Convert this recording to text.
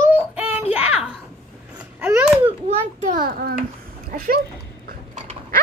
And yeah, I really want the, I think, I